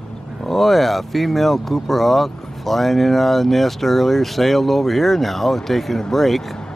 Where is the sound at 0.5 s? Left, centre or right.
Centre.